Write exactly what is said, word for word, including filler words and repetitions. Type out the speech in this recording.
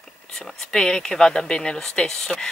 Insomma, speri che vada bene lo stesso.